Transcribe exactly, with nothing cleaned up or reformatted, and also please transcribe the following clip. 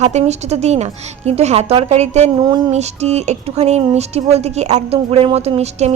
ভাতে মিষ্টি তো দিই না, কিন্তু হ্যাঁ তরকারিতে নুন মিষ্টি একটুখানি, মিষ্টি বলতে কি একদম গুড়ের মতো মিষ্টি আমি।